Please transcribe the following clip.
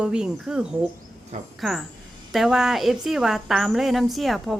วิ่งคือ 6 ครับ ค่ะ แต่ว่า FC ว่าตามเลยน้ำเชียเพราะ